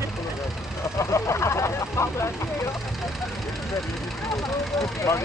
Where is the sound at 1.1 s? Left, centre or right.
Left.